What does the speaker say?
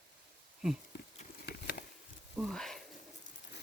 โอ้ย